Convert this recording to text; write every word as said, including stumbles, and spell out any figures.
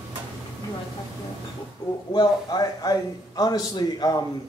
You wanna talk about? Well, I, I honestly, um,